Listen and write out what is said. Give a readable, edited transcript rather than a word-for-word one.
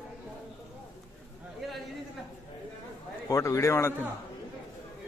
Photo video ಮಾಡತ್ತೀನಿ.